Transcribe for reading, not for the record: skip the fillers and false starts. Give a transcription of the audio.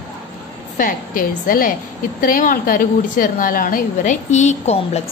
Factors അല്ലേ? ഇത്രയും ആൾക്കാർ കൂടി ചേർന്നാലാണ് ഇവരെ ഇ കോംപ്ലക്സ്.